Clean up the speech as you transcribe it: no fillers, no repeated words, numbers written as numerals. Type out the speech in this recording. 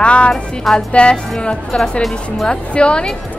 Al test, in tutta una serie di simulazioni.